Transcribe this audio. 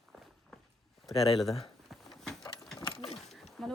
तर काय राहिलं आता? मला.